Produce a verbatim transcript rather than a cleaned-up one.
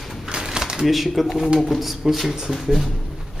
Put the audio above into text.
Вещи, которые могут использоваться для.